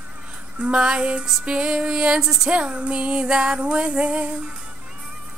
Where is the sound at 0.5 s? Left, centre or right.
Right.